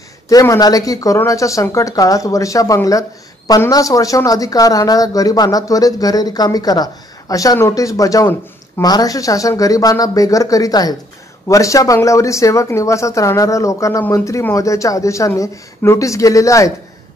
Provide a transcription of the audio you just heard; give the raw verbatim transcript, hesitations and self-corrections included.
ते म्हणाले की कोरोनाच्या संकट काळात वर्षा बंगल्यात पन्नास वर्षांहून अधिक काळ राहणाऱ्या गरिबांना त्वरित घरे रिकामी करा अशा नोटीस बजावून महाराष्ट्र शासन गरिबांना बेघर करीत आहेत. वर्षा बंगल्यावरील सेवक निवासात राहणाऱ्या लोकांना मंत्री महोदयाच्या आदेशाने नोटीस गेलेल्या आहेत.